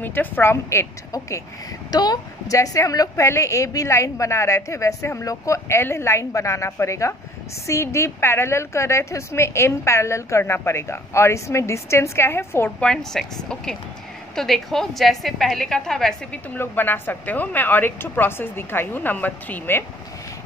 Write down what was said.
From it. Okay, तो जैसे हम लोग पहले AB line बना रहे थे वैसे हम लोग को L line बनाना पड़ेगा। CD parallel कर रहे थे उसमें M parallel करना पड़ेगा और इसमें डिस्टेंस क्या है 4.6। ओके, तो देखो जैसे पहले का था वैसे भी तुम लोग बना सकते हो। मैं और एक तो प्रोसेस दिखाई हूँ नंबर 3 में।